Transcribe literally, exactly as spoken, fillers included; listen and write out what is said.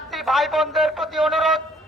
ভাই বোনদের প্রতি অনুরোধ।